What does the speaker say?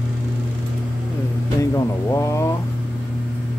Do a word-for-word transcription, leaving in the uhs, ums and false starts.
Thing on the wall.